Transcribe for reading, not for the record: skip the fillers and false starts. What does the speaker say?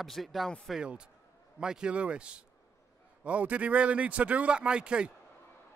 It downfield. Mikey Lewis. Oh, did he really need to do that, Mikey?